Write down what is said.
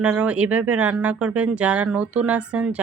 আপনারাও এভাবে রান্না করবেন। যারা নতুন আছেন।